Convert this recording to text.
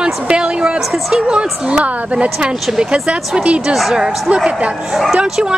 Wants belly rubs because he wants love and attention, because that's what he deserves. Look at that. Don't you want